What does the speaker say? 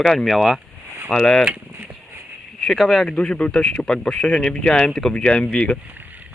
Brań miała, ale ciekawe, jak duży był ten szczupak, bo szczerze nie widziałem, tylko widziałem wir.